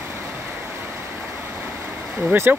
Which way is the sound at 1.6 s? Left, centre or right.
Right.